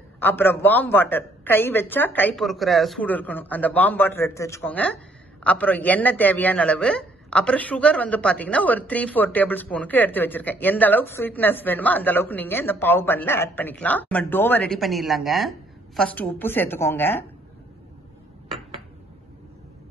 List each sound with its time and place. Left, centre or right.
0.2 s a man's voice: centre